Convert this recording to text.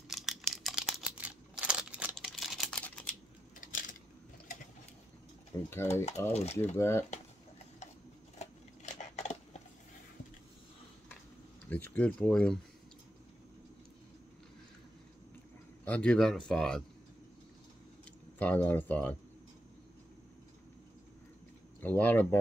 Okay, I would give that. It's good for you. I'll give that a 5. 5 out of 5. A lot of